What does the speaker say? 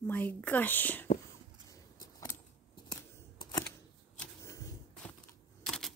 My gosh.